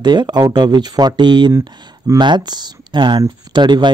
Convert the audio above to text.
There, out of which 40 in maths and 35